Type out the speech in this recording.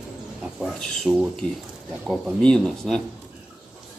A parte sul aqui da Copa Minas, né?